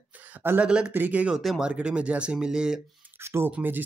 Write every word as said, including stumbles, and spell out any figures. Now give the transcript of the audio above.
अलग अलग तरीके के होते हैं मार्केट में, जैसे मिले स्टॉक में जिस।